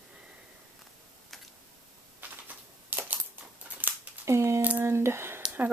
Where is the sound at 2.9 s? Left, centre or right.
Right.